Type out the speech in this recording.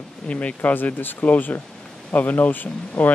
He may cause a disclosure of a notion or